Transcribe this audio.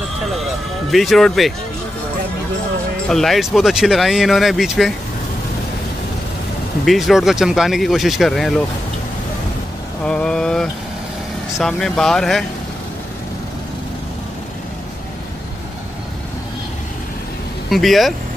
अच्छा लग रहा है। बीच रोड पे। और लाइट्स बहुत अच्छी लगाई हैं इन्होंने बीच पे। बीच रोड को चमकाने की कोशिश कर रहे हैं लोग। और सामने बार है। बियर।